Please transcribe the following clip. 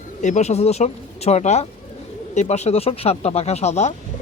এই পাশে আছে দর্শক 6টা, এই পাশে দর্শক 7টা পাখা সাদা।